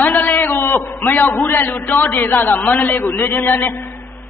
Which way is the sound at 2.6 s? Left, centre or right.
Left.